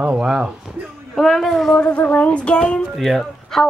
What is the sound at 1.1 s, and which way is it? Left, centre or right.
Child singing, centre.